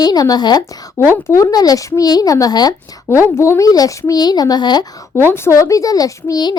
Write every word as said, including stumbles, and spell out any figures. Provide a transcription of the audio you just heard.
நமக. ஓம் பூர்ண லட்சுமியை நமக. ஓம் பூமி லட்சுமியை நமக. ஓம் சோபித லட்சுமியை.